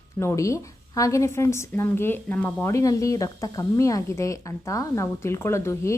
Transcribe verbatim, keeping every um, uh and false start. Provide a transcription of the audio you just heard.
ನೋಡಿ. ಹಾಗೆಯೇ ಫ್ರೆಂಡ್ಸ್, ನಮಗೆ ನಮ್ಮ ಬಾಡಿನಲ್ಲಿ ರಕ್ತ ಕಮ್ಮಿ ಆಗಿದೆ ಅಂತ ನಾವು ತಿಳ್ಕೊಳ್ಳೋದು ಹೇಗೆ?